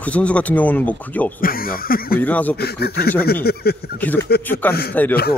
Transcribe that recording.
그 선수 같은 경우는 뭐 그게 없어요. 그냥 뭐 일어나서부터 그 텐션이 계속 쭉 가는 스타일이어서.